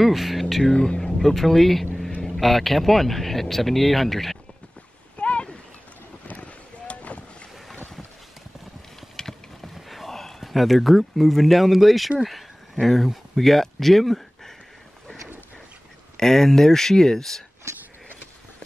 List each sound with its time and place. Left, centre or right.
0.0 s speech: centre
0.7 s speech: centre
1.1 s speech: centre
5.1 s a sound: left
6.2 s boat: left
9.1 s vehicle: centre
9.8 s speech: centre
16.2 s speech: centre